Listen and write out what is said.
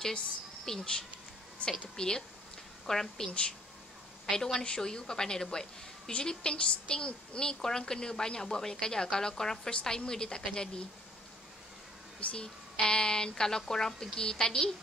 Just pinch side tepi dia. Korang pinch. I don't want to show you, pandai dah buat. Usually pinch thing ni korang kena banyak buat banyak kali lah. Kalau korang first timer, dia takkan jadi. You see? And kalau korang pergi tadi.